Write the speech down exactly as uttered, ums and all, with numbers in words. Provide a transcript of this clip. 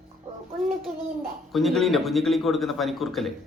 കുഞ്ഞിക്കിളീന്റെ. കുഞ്ഞിക്കിളീന്റെ, കുഞ്ഞിക്കിളിക്ക് കൊടുക്കുന്ന പനിക്കൂർക്കല്.